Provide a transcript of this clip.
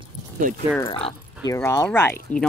Good girl. You're all right. You don't.